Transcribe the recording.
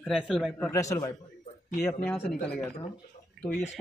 Russell viper. Russell viper ये अपने यहाँ से निकल गया था, तो इसको।